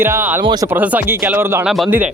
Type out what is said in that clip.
Almost process ಆಗಿ ಕೆಲವರದ್ದು ಹಣ ಬಂದಿದೆ.